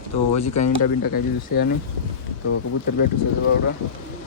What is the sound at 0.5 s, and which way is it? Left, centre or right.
Speech, left.